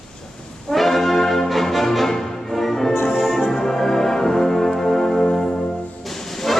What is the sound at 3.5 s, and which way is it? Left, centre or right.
Music, centre.